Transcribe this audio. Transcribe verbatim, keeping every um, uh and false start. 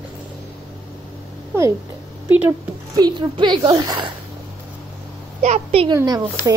Wait, Peter, Peter Piggle. Yeah, Piggle never fails.